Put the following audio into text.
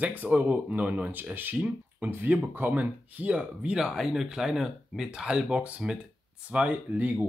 6,99 € erschienen. Und wir bekommen hier wieder eine kleine Metallbox mit zwei Lego.